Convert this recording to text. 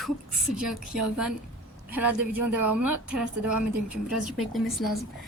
Çok sıcak ya, ben herhalde videonun devamına terasta devam edemeyeceğim. Birazcık beklemesi lazım.